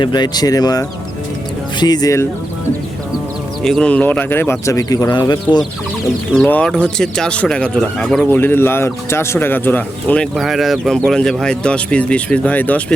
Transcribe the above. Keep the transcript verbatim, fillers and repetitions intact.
Bright, সেরেমা, frizzle, এগুলো লট আকারে বাচ্চা বিক্রি করা হবে। লট হচ্ছে চারশো টাকা জোড়া। আবারও বলি, চারশো টাকা জোড়া। অনেক ভাইরা বলেন যে ভাই দশ পিস বিশ পিস, ভাই দশ পিস।